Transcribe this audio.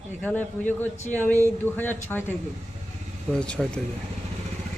এখানে পুজো করছি আমি 2006 থেকে। 2006 থেকে।